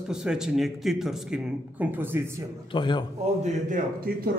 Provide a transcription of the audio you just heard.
Posvećen je ktitorskim kompozicijama. To je ovo. Ovde je deo ktitora.